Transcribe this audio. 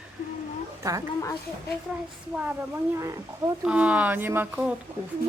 Tak. Mama, ale to jest trochę słabe, bo nie ma kotów. A, nie ma kotków.